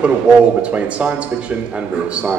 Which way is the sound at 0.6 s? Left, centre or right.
Right.